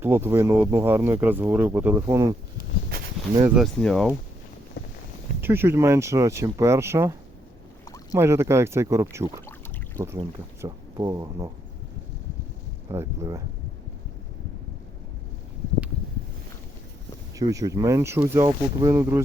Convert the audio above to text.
Плотвину одну гарну, якраз говорив по телефону, не засняв. Чуть-чуть менша, ніж перша. Майже така, як цей коробчук. Плотвинка. Все, погнав. Хай пливе. Чуть-чуть меншу взяв плотвину, друзі.